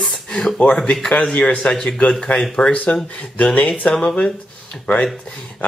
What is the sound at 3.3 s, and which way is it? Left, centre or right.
Speech, left.